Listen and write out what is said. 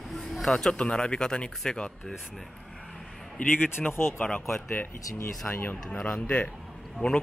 ただちょっと並び方に癖があってですね、入り口の方からこうやって1234って並んで、モノ